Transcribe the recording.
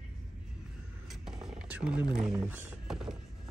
Two Eliminators.